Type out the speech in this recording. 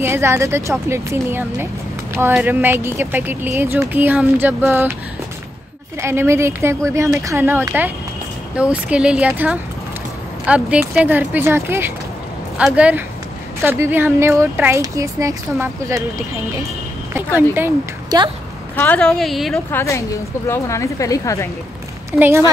ज़्यादातर चॉकलेट्स ही लिए हमने और मैगी के पैकेट लिए, जो कि हम जब फिर एनिमे देखते हैं, कोई भी हमें खाना होता है तो उसके लिए लिया था। अब देखते हैं घर पे जाके, अगर कभी भी हमने वो ट्राई किए स्नैक्स तो हम आपको ज़रूर दिखाएंगे। कंटेंट क्या खा जाओगे, ये लोग खा जाएंगे, उसको ब्लॉग बनाने से पहले ही खा जाएंगे। नहीं, हम।